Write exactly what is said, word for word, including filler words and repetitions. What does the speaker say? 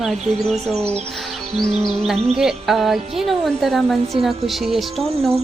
ಮಾಡ್ತಿದ್ರು. ಸೊ ನನಗೆ ಏನೋ ಒಂಥರ ಮನಸ್ಸಿನ ಖುಷಿ, ಎಷ್ಟೊಂದು ನೋವು.